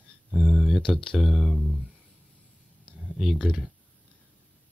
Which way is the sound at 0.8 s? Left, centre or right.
Centre.